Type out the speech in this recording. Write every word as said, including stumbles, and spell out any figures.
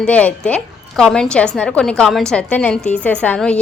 అయితే కామెంట్ చేస్తున్నారు. కొన్ని కామెంట్స్ అయితే నేను తీసేసాను.